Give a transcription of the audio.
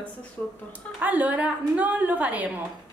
Sta sotto. Allora non lo faremo.